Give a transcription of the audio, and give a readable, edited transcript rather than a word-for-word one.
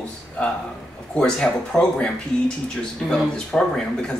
Of course, have a program. PE teachers develop this program because